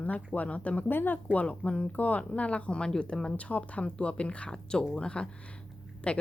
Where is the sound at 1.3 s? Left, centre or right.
Left.